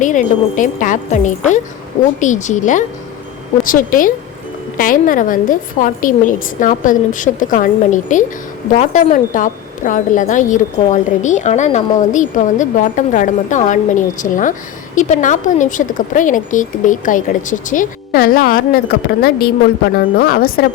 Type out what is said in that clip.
2-3 time tape பண்ணிவிட்டு ஓடிஜியில் வச்சுட்டு டைமரை வந்து 40 மினிட்ஸ் 40 நிமிஷத்துக்கு ஆன் பண்ணிவிட்டு bottom and top ராடில் தான் இருக்கும் ஆல்ரெடி. ஆனால் நம்ம வந்து இப்போ வந்து பாட்டம் ராடை மட்டும் ஆன் பண்ணி வச்சிடலாம். இப்போ 40 நிமிஷத்துக்கு அப்புறம் எனக்கு கேக் பேக் ஆகி கிடச்சிருச்சு. நல்லா ஆறுனதுக்கப்புறம் தான் டீமோல்ட் பண்ணணும். அவசர.